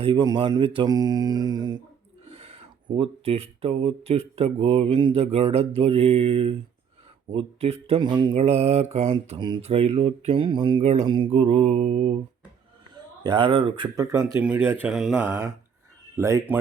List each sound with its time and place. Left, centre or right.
0.0 s speech: centre
2.3 s mantra: right
13.2 s speech: centre